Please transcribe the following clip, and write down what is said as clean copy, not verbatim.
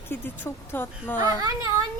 Kedi çok tatlı. Anne anne.